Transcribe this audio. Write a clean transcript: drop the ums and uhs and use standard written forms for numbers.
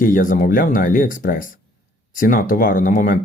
Я замовляв на AliExpress. Ціна товару на момент